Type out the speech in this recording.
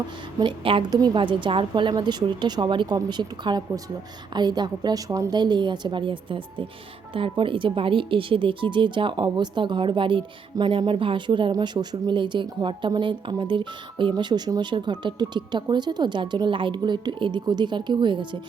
মানে একদমই বাজে, যার ফলে আমাদের শরীরটা সবারই কম বেশি একটু খারাপ করছিল। আর এই দেখো প্রায় সন্ধ্যায় লেগে গেছে বাড়ি আসতে আসতে। তারপর এই যে বাড়ি এসে দেখি যে যা অবস্থা ঘর বাড়ির, মানে আমার ভাসুর আর আমার শ্বশুর মিলে এই যে ঘরটা মানে আমাদের ওই আমার শ্বশুরমশাইয়ের ঘরটা একটু ঠিকঠাক করেছে তো, যার জন্য লাইটগুলো একটু এদিক ওদিক আর কি হয়ে গেছে।